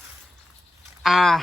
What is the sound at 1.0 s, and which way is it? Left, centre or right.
Speech, centre.